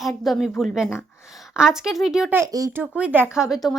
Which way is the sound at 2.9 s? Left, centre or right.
Centre.